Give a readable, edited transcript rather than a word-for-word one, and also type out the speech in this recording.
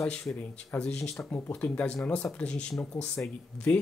Faz diferente. Às vezes a gente está com uma oportunidade na nossa frente, a gente não consegue ver.